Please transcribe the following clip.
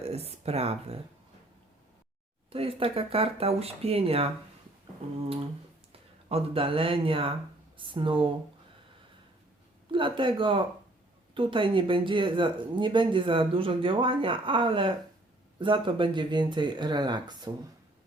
Sprawy. To jest taka karta uśpienia, oddalenia, snu. Dlatego tutaj nie będzie za dużo działania, ale za to będzie więcej relaksu.